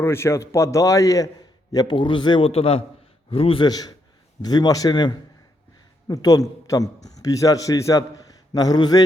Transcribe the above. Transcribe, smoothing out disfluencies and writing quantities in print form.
Короче, відпадає. Я погрузив, ото на грузиш дві машини, ну, тонн там 50-60 нагрузить.